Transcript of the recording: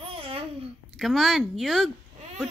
Come on, Yug.